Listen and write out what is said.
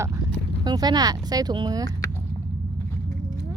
เพิ่งแฟนอะใส่ถุงมือ